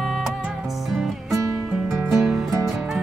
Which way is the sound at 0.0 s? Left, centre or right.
Centre.